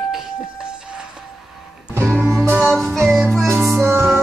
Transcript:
My favorite song.